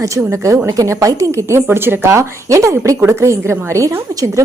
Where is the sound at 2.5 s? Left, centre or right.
Right.